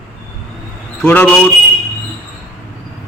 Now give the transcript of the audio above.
थोड़ा बहुत।